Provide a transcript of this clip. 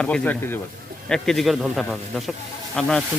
বস্তা 1 KG. 1 KG করে ধলতা পাবে। দর্শক আপনারা।